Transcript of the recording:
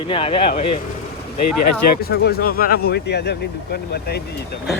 આવ્યા, હવે જઈ રહ્યા છે. શકો છો, અમારા મોહિત યાદવની દુકાન બતાવી દીધી તમે.